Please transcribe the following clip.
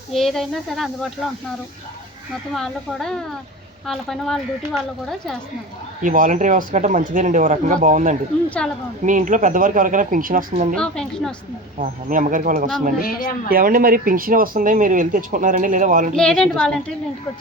ఏదైనా సరే అందుబాటులో ఉంటున్నారు. మొత్తం వాళ్ళు కూడా వాళ్ళ పని వాళ్ళ డ్యూటీ వాళ్ళు కూడా చేస్తున్నారు. ఈ వాలంటీర్ వ్యవస్థ కంటే మంచిదేనండి, ఓ రకంగా బాగుందండి. చాలా బాగుంది. మీ ఇంట్లో పెద్దవారికి ఎవరికైనా పింఛన్ వస్తుందండి? పెన్షన్ వస్తుంది. ఆహా, మీ అమ్మగారికి వాళ్ళకి వస్తుందండి. ఏమండి, మరి పింఛన్ వస్తుంది, మీరు వెళ్ళి తెచ్చుకుంటున్నారండి లేదా వాలంటీర్? లేదండి, వాలంటీర్లు ఇంటికి వచ్చి.